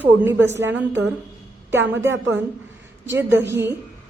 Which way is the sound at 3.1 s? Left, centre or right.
Centre.